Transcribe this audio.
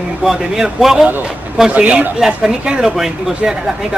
Cuando termine el juego, conseguir las canicas del oponente. Conseguir las canicas.